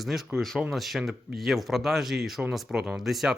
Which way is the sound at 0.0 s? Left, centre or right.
Centre.